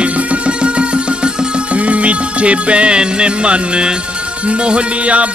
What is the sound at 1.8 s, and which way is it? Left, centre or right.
Music, right.